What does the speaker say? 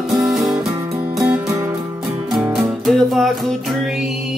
If I could dream.